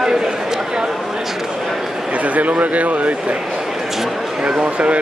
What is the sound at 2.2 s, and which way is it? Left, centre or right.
Speech, right.